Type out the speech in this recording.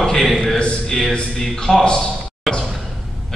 Complicating this is the cost.